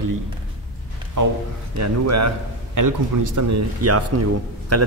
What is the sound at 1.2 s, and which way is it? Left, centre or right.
A man's voice, right.